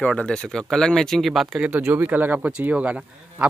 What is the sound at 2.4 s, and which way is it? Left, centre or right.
Speech, centre.